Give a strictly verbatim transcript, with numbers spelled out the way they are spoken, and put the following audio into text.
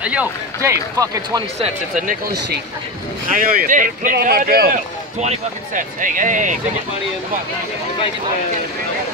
Yo, Dave, fucking twenty cents. It's a nickel a sheet. I owe you. Dave, put it, put it on my bill. No, no, no. twenty fucking cents. Hey, hey, hey, take it money and come on. If I get the...